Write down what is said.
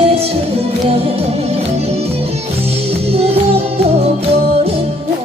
주면 그것도 모른다.